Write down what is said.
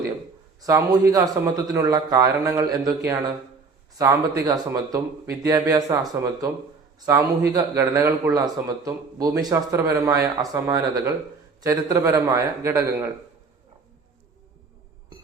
സാമൂഹിക അസമത്വത്തിനുള്ള കാരണങ്ങൾ എന്തൊക്കെയാണ്? സാമ്പത്തിക അസമത്വം, വിദ്യാഭ്യാസ അസമത്വം, സാമൂഹിക ഘടനകൾക്കുള്ള അസമത്വം, ഭൂമിശാസ്ത്രപരമായ അസമാനതകൾ, ചരിത്രപരമായ ഘടകങ്ങൾ.